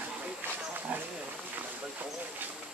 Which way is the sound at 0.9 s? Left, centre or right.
Right.